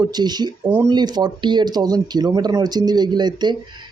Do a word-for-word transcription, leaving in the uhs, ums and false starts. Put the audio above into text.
వచ్చేసి only forty eight thousand kilometer నడిచింది vehicle అయితే.